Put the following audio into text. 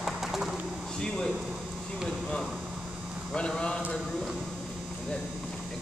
She would run around her group and.